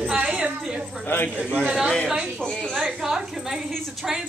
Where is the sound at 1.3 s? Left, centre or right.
Right.